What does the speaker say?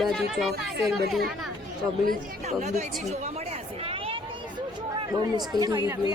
બાજુ ચોકફેર બધું public public છે. બહુ મુશ્કેલથી વિડીયો.